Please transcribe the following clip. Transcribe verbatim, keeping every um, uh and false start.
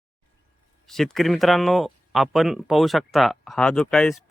शेतकरी मित्रांनो, आपण पाहू शकता हा जो काही.